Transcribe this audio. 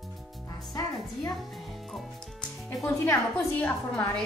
Passa la zia, ecco. E continuiamo così a formare.